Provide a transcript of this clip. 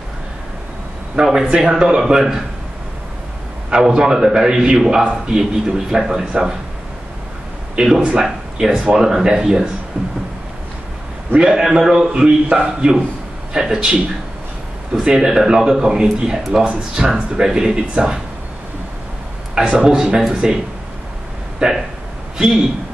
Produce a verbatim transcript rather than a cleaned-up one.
Now, when Seng Han Tong got burned, I was one of the very few who asked the P A P to reflect on itself. It looks like it has fallen on deaf ears. Rear Admiral Lui Tuck Yew had the cheek to say that the blogger community had lost its chance to regulate itself. I suppose he meant to say that he